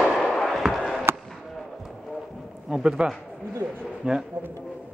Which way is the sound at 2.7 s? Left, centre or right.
Centre.